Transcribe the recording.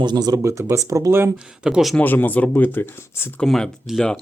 Можна зробити без проблем. Також можемо зробити сіткомет для